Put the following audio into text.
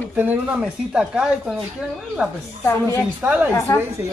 Tener una mesita acá y cuando quieran verla, pues solo se instala y se lleva.